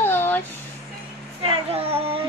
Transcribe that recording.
Servus.